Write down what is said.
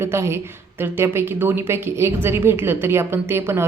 आहे. तर त्यापैकी दोन्हीपैकी एक जरी भेटलं तरी आपण ते पण.